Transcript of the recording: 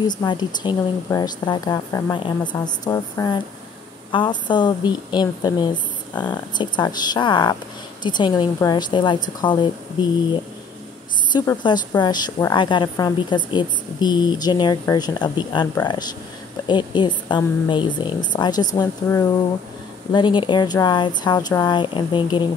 Use my detangling brush that I got from my Amazon storefront. Also the infamous TikTok shop detangling brush. They like to call it the Super Plush brush, where I got it from, because it's the generic version of the Unbrush. But it is amazing. So I just went through letting it air dry, towel dry, and then getting